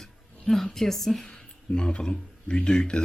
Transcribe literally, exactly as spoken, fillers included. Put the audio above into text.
Ne yapıyorsun? Ne yapalım? Video yükledim.